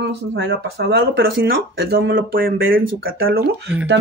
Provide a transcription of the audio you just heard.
nos haya pasado algo, pero si no, de todos modos lo pueden ver en su catálogo.